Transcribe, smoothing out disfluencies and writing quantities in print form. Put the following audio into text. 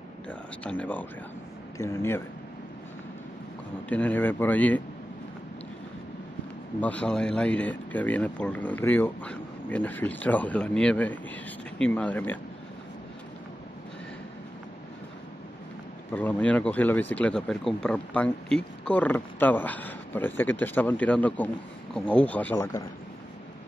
Ya está nevado, o sea, tiene nieve. Cuando tiene nieve por allí, baja el aire que viene por el río, viene filtrado de la nieve y madre mía. Por la mañana cogí la bicicleta para ir a comprar pan y cortaba. Parecía que te estaban tirando con agujas a la cara.